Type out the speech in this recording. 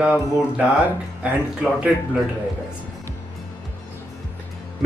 वो dark and clotted blood रहेगा इसमें।